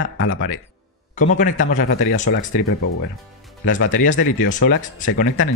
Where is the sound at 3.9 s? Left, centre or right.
Left.